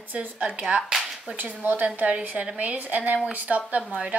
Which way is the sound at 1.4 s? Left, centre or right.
Right.